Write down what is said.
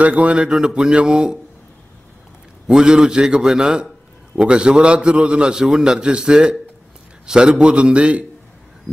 రకమైనటువంటి పుణ్యము పూజలు చేయకపోయినా ఒక శివరాత్రి రోజున శివుణ్ణి అర్చిస్తే సరిపోతుంది.